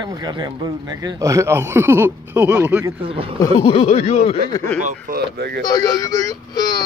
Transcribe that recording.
My goddamn boot, nigga. I will. Get this my foot, nigga. I got you, nigga.